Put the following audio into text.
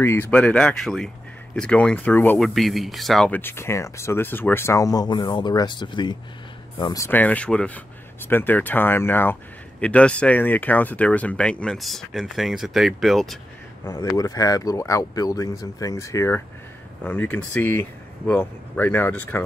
Trees, but it actually is going through what would be the salvage camp. So this is where Salmon and all the rest of the Spanish would have spent their time. Now, it does say in the accounts that there was embankments and things that they built. They would have had little outbuildings and things here. You can see, well, right now it just kind of